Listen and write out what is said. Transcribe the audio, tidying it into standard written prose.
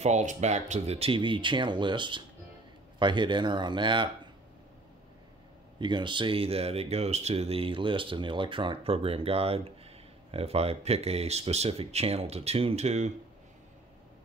Defaults back to the TV channel list. If I hit enter on that, you're going to see that it goes to the list in the electronic program guide. If I pick a specific channel to tune to,